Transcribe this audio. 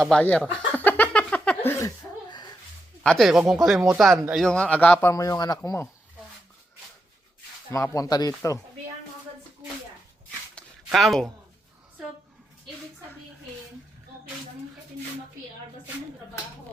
Buyer. Ate, huwag mong kalimutan, yung agapan mo yung anak mo. Makapunta dito. Sabihan mo agad si kuya. Kamo. So, ibig sabihin, okay lang kahit hindi ma-PR, basta magtrabaho.